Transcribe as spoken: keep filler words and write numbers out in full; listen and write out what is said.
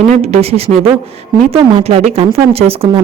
Final decision ఏదో మీతో మాట్లాడి కన్ఫర్మ్ చేసుకుందాం.